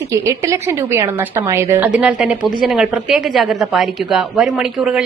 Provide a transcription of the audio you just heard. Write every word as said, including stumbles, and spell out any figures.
എട്ട് ലക്ഷം രൂപയാണ് നഷ്ടമായത്. അതിനാൽ തന്നെ പൊതുജനങ്ങൾ പ്രത്യേക ജാഗ്രത പാലിക്കുക. വരും മണിക്കൂറുകളിൽ.